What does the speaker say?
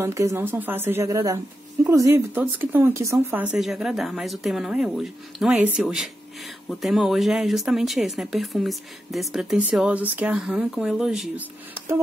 Que eles não são fáceis de agradar. Inclusive, todos que estão aqui são fáceis de agradar, mas o tema não é hoje. Não é esse hoje. O tema hoje é justamente esse, né? Perfumes despretensiosos que arrancam elogios. Então,